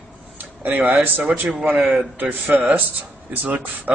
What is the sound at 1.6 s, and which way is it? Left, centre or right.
Speech, right.